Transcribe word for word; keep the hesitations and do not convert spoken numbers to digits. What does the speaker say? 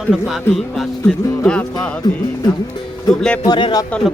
পাবি, বাসলে তোরা পাবি না। ডুবলে পরে রতন।